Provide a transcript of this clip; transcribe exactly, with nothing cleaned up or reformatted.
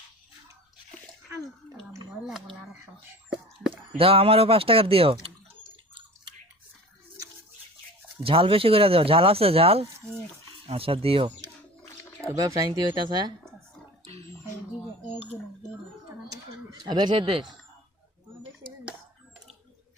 ময়লা বলার। দাও, আমারও পাঁচ টাকার দিও। ঝাল বেশি করে দিও। ঝাল আছে? ঝাল আচ্ছা দিও। তো ব্যবসা ইনতি হইতাছে। বেশি দে।